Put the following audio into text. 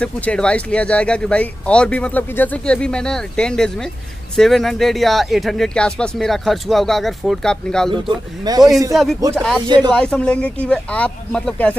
कुछ एडवाइस लिया जाएगा कि भाई और भी मतलब कि जैसे कि अभी मैंने 10 डेज में 700 या 800 के आसपास मेरा खर्च हुआ होगा अगर फोर्ट का आप निकाल दो तो इनसे अभी कुछ आपसे एडवाइस हम लेंगे कि आप मतलब कैसे।